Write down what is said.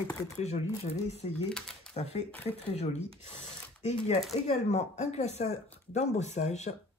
Très très joli, je l'ai essayé, ça fait très très joli. Et il y a également un classeur d'embossage.